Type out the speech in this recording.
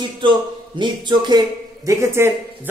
চিত্র নিজ চোখে দেখেছেন।